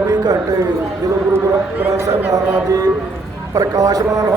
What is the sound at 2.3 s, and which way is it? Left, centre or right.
A man's voice, right.